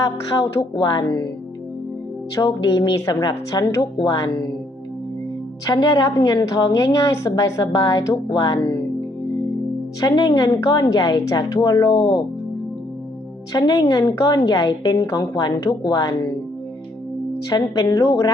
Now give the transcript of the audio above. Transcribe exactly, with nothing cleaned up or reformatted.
ภเข้าทุกวัน โชคดีมีสำหรับฉันทุกวัน ฉันได้รับเงินทองง่ายๆสบายๆทุกวัน ฉันได้เงินก้อนใหญ่จากทั่วโลก ฉันได้เงินก้อนใหญ่เป็นของขวัญทุกวัน ฉันเป็นลูกรัก